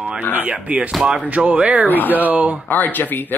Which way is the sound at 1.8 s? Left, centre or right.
Left.